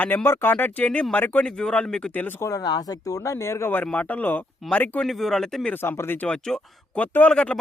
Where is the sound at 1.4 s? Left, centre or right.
Left.